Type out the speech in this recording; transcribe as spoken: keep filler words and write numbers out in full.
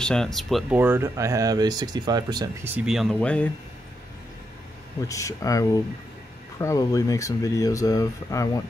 Split board. I have a sixty-five percent P C B on the way, which I will probably make some videos of. I want